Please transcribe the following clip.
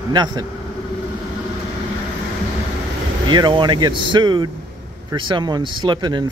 Nothing. You don't want to get sued for someone slipping and